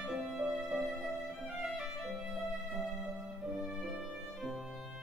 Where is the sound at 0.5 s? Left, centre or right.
Centre.